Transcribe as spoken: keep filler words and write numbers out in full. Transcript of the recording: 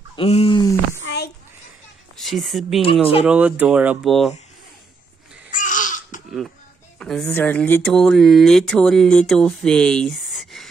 Mm. She's being a little adorable. This is her little, little, little face.